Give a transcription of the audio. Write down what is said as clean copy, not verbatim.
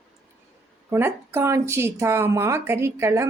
குணத்காஞ்சி தாமா கரிக்கள.